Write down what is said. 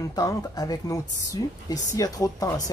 Une tente avec nos tissus et s'il y a trop de tension,